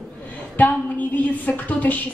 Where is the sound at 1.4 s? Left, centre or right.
Left.